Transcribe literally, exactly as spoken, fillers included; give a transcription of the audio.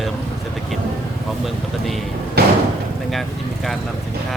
ริมเศรษฐกิจของเมืองปัตตานี ในงานก็จะมีการนำสินค้า